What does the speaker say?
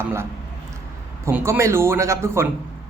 ำล่ะ ผมก็ไม่รู้นะครับทุกคน